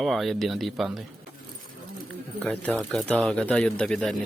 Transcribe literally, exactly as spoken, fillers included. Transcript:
ಎದ್ದಿನ ದೀಪ ಅಂದೆ. ಗದ ಗದ ಗದ ಯುದ್ಧ ಬಿದಾರ್ನಿ.